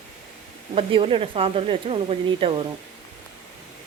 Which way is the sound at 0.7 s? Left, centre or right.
Right.